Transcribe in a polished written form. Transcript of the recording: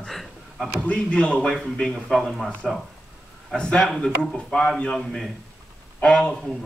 A plea deal away from being a felon myself. I sat with a group of 5 young men, all of whom